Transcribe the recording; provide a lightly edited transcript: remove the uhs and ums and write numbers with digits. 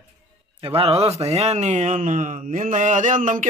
ಏ ಬಾರೋ ದೋಸ್ತ, ಏನು ನೀ ಏನು ನಿನ್ನ ಅದೇ ಒಂದು ನಂಬಿಕೆ.